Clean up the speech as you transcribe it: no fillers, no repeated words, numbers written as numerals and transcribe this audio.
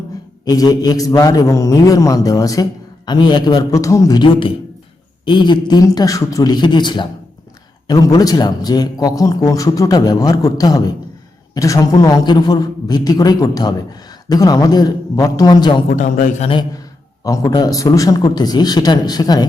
এই যে x bar এবং মিউ এর মান দেওয়া আছে। আমি একেবারে প্রথম ভিডিওতে এই যে তিনটা সূত্র লিখে দিয়েছিলাম এবং বলেছিলাম যে কখন কোন সূত্রটা ব্যবহার করতে হবে, এটা সম্পূর্ণ অঙ্কের উপর ভিত্তি করেই করতে হবে। দেখুন, আমাদের বর্তমান যে অঙ্কটা আমরা এখানে অঙ্কটা সলিউশন করতেছি, সেখানে।